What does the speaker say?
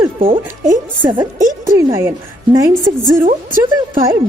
4487839 960 555.